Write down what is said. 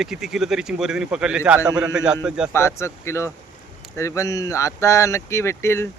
किती किलो तरी चिंबोरी तुम्ही पकडले तरी पण आतापर्यंत जास्तीत जास्त? 5 किलो तरी पण आता नक्की भेटतील.